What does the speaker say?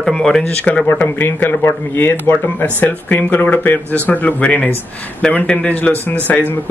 Bottom, orangish colour bottom, green colour bottom, ఏ bottom self cream colour కూడా పేర్ చేసుకున్నట్టు look very nice. 1110 range లో వస్తుంది. Size మీకు.